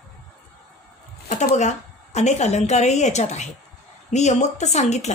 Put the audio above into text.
आता बघा, अनेक अलंकारही याच्यात आहेत. मी यमक तर सांगितलं.